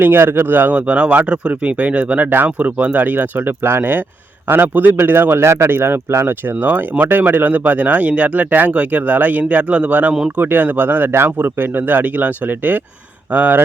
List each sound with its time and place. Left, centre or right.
0.0 s speech: right
3.6 s a man's voice: right
11.1 s a man's voice: right
11.3 s speech: right